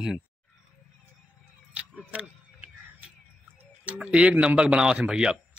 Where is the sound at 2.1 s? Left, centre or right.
Right.